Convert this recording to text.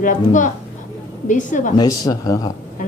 不过没事吧？没事，很好。